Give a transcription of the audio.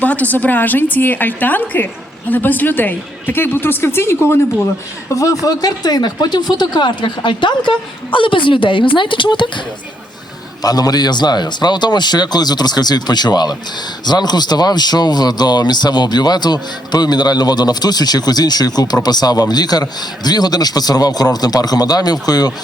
Багато зображень цієї альтанки, але без людей. Таке, якби в Трускавці нікого не було. В картинах, потім в фотокартках альтанка, але без людей. Ви знаєте, чому так? Пану Марія, я знаю. Справа в тому, що я колись у Трускавці відпочивали. Зранку вставав, йшов до місцевого бювету, пив мінеральну воду Нафтусю чи якусь іншу, яку прописав вам лікар. 2 години шпацирував курортним парком Адамівкою.